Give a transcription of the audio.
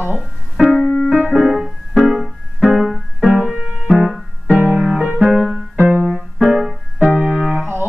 好。